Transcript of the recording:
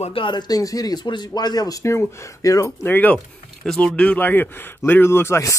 My God, that thing's hideous. What is he? Why does he have a steering wheel? You know, there you go. This little dude right here literally looks like a